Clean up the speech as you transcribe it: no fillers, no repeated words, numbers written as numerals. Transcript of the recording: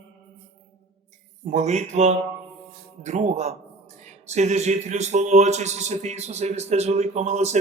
Молитва друга. Вседержителю, Слово Отче, святий Ісусе Христе, з великого милосердя.